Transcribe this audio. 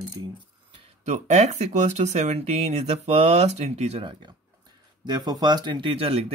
तो x equals to 17 is the first integer आ गया। Therefore first integer लिख।